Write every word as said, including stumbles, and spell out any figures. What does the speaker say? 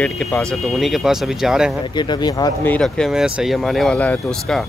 Gate के पास है, तो उन्हीं के पास अभी जा रहे हैं। पैकेट अभी हाथ में ही रखे हुए हैं, संयम आने वाला है तो उसका।